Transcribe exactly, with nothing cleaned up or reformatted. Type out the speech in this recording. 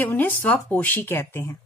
उन्हें स्वपोषी कहते हैं।